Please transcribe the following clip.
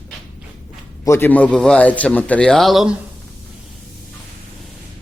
Потім оббивається матеріалом.